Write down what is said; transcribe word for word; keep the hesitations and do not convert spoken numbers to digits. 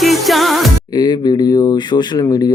ایہہ video social media.